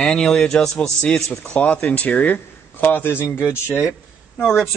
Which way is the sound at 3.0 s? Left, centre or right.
Left.